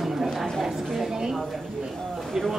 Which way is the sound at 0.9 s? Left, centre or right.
Centre.